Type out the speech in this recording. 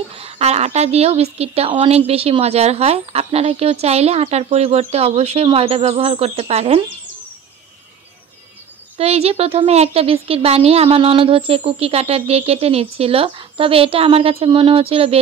আর আটা দিয়েও বিস্কিটটা অনেক বেশি মজার হয়। আপনারা কেউ চাইলে আটার পরিবর্তে অবশ্যই ময়দা ব্যবহার করতে পারেন। তো এই যে প্রথমে একটা বিস্কিট বানিয়ে আমার ননদ হচ্ছে কুকি কাটার দিয়ে কেটে নিচ্ছিল, তবে এটা আমার কাছে মনে হচ্ছিল।